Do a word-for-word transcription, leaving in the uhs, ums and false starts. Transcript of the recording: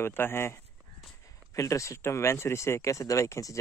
होता है filter system venturi से कैसे दवाई खींची जाए।